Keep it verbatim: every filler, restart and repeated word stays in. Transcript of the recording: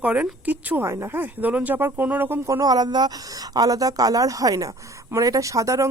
করেন কিচ্ছু হয় না। হ্যাঁ, দোলন চাপার কোনো রকম কোনো আলাদা আলাদা কালার হয় না, মানে এটা সাদা রঙ।